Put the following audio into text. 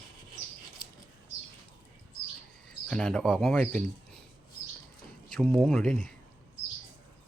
ขนาดเอาออกมาไว้เป็น ชั่วโมงแล้วเด้นี่